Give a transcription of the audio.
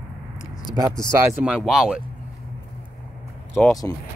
It's about the size of my wallet. It's awesome.